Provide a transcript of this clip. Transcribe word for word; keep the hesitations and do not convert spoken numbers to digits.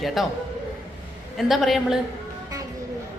കേട്ടോ. എന്താ പറയാ നമ്മള്?